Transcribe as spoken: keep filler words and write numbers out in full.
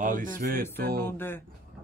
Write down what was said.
Ali sve je to nude.